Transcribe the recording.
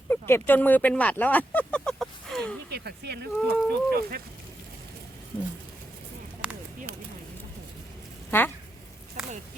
เก็บจนมือเป็นหวัดแล้วอะ เห็นที่เก็บผักเสี้ยนแล้วจวกจวกจวกแทบ เตลิดเปรี้ยวไปหน่อยนึง ฮะ เตลิด